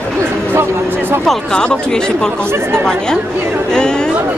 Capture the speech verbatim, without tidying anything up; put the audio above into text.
Polka, bo czuję się Polką zdecydowanie.